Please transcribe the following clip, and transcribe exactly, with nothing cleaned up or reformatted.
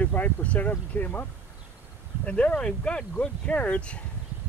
Five percent of them came up. And there I've got good carrots.